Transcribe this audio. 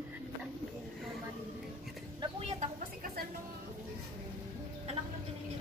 Napuyat ako kasi kasal nung anak ng tinitira.